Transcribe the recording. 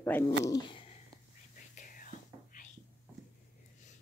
By me. Hi, girl. Hi.